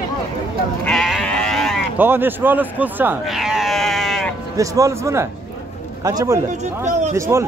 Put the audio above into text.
Tog'a, nechi pul olasiz qo'zichani? Nechi pul olasiz buni? Qancha bo'ldi? Nechi pul?